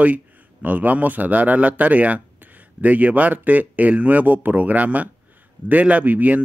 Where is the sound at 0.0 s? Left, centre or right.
Right.